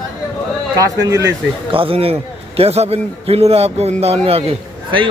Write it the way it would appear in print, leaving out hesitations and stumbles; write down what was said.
कासगंज जिले से। कासगंज। कैसा फील हो रहा है आपको वृंदावन में आके? सही।